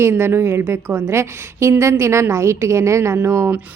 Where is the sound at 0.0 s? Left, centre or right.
Right.